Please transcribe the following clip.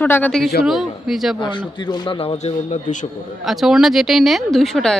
টাকা থেকে শুরু হিজাব ওড়না। সুতির ওড়না, নামাজের ওড়না 200 করে। আচ্ছা, ওড়না যেটাই নেন 200 টাকা।